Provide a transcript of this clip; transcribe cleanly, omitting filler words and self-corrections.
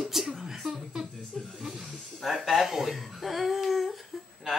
No, bad boy. No.